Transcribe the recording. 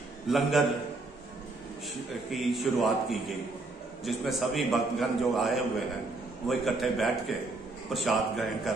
लंगर की शुरुआत की गई, जिसमें सभी भक्तगण जो आए हुए हैं वो इकट्ठे बैठ के प्रसाद ग्रहण कर।